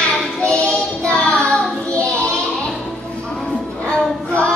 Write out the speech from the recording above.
Każdy to wie.